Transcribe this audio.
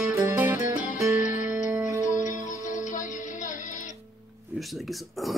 Ulac dagi.